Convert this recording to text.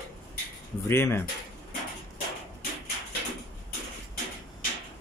Время.